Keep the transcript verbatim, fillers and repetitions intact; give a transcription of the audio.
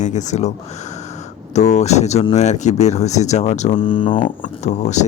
গেছিলো, তো সেজন্য আর কি বের হয়েছি যাওয়ার জন্য। তো সে।